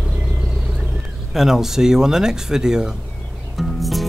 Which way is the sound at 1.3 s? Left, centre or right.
Centre.